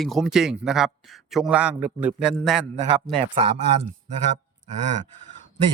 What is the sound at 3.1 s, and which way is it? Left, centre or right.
Speech, right.